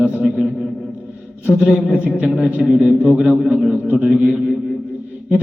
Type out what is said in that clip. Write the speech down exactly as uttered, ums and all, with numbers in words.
സ്നേഹികളെ, Shruthilayam music ചങ്ങനാശ്ശേരിയുടെ programme ഞങ്ങൾ തുടരുകയാണ്.